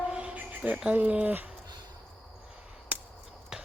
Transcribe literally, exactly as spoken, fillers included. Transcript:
പിടഞ്ഞ്.